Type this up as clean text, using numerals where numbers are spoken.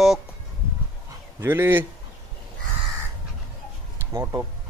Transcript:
Julie, Moto.